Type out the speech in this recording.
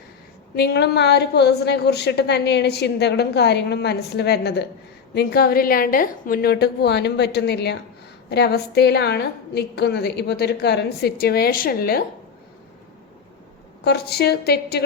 നിങ്ങളും ആ ഒരു പേഴ്സണെ കുറിച്ചിട്ട് തന്നെയാണ് ചിന്തകളും കാര്യങ്ങളും മനസ്സിൽ വരുന്നത്. നിങ്ങൾക്ക് അവരില്ലാണ്ട് മുന്നോട്ട് പോകാനും പറ്റുന്നില്ല ഒരവസ്ഥയിലാണ് നിൽക്കുന്നത്. ഇപ്പോഴത്തെ ഒരു കറണ്ട് സിറ്റുവേഷനിൽ കുറച്ച് തെറ്റുകൾ.